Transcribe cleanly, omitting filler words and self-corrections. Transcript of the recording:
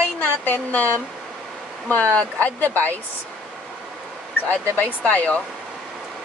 Try natin na mag-add device. So, add device tayo.